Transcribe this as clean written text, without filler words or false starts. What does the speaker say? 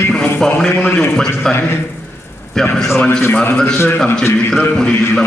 प्रमुख पाहुणे म्हणून जे उपस्थित आहेत ते आपल्या सर्वांचे मार्गदर्शक, आमचे मित्र, पुणे जिल्हा.